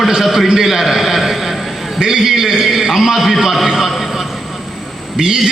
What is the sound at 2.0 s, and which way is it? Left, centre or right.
Speech, centre.